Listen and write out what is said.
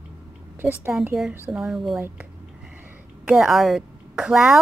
Just stand here so no one will like get our cloud.